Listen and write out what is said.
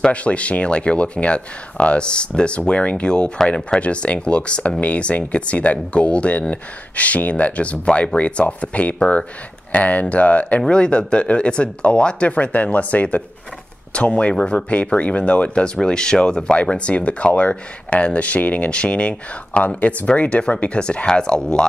Especially sheen, like you're looking at this Wearingeul Pride and Prejudice ink looks amazing. You could see that golden sheen that just vibrates off the paper. And really it's a lot different than, let's say, the Tomoe River paper, even though it does really show the vibrancy of the color and the shading and sheening. It's very different because it has a lot